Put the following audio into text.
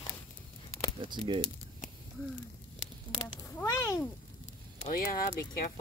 That's good. The flame. Oh yeah, be careful.